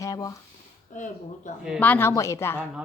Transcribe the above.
ท้บ่ เอ้บ่รู้จัก บ้านเฮาบ่เอ็ดอ่ะ บ้านเฮา